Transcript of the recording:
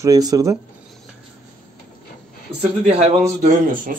Şurayı ısırdı. Isırdı diye hayvanınızı dövmüyorsunuz.